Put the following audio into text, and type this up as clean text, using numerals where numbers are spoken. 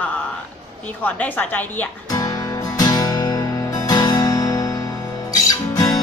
ตีคอร์ดได้สะใจดีอะ